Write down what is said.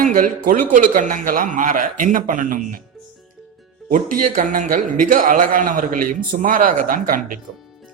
கன்னங்கள் கொழு கொழு கன்னங்களா மாற என்ன பண்ணணும்னு. ஒட்டிய கன்னங்கள் மிக அழகானவர்களையும் சுமாராக தான் காண்பிக்கும்.